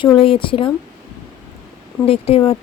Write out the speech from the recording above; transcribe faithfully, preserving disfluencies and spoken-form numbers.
চলে গেছিলাম। দেখতেই পাচ্ছ।